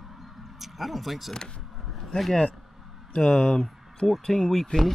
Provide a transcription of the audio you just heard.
I don't think so. I got 14 wheat pennies.